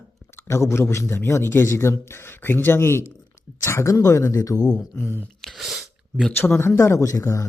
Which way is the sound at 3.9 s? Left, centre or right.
Left.